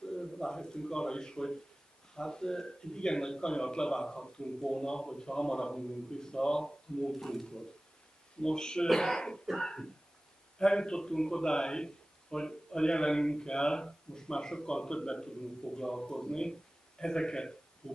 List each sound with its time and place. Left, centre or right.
0.1 s a man's voice: centre
10.6 s speech: centre